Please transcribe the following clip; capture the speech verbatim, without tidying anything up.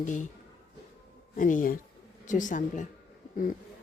ดี อันนี้ tout simple. อืม.